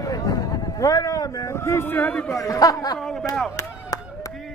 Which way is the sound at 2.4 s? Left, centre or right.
Left.